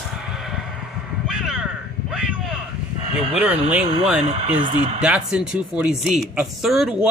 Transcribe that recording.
Winner, lane 1. Your winner in lane 1 is the Datsun 240Z, a third